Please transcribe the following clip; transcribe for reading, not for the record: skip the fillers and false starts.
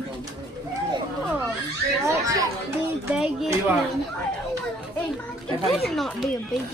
What did they get him? It better not be a big.